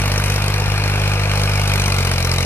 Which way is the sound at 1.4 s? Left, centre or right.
Left.